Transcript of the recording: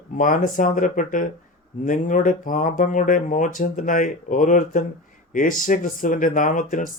മാനസാന്തരപ്പെട്ട് നിങ്ങളുടെ പാപങ്ങളുടെ മോചനത്തിനായി ഓരോരുത്തൻ യേശുക്രിസ്തുവിന്റെ നാമത്തിൽ.